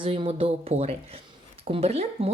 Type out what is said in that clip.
До опори. Кумберленд.